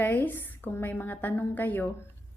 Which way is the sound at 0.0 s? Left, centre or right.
Centre.